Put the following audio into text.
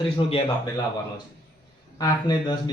30નો gap આપણે લાવવાનો છે. 8 ને 10.